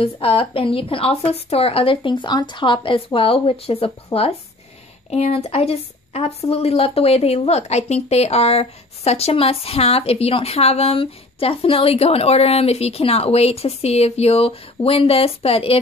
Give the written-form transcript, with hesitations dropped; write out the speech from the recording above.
Up, and you can also store other things on top as well, which is a plus. And I just absolutely love the way they look. I think they are such a must-have. If you don't have them, definitely go and order them if you cannot wait to see if you'll win this. But if